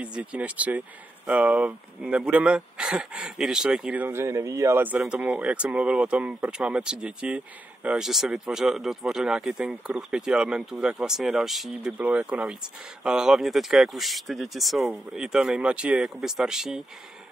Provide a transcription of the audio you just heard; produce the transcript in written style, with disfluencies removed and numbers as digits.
Víc dětí než tři nebudeme, i když člověk nikdy samozřejmě neví, ale vzhledem k tomu, jak jsem mluvil o tom, proč máme tři děti, že se dotvořil nějaký ten kruh pěti elementů, tak vlastně další by bylo jako navíc. Ale hlavně teďka, jak už ty děti jsou, i to nejmladší je jakoby starší,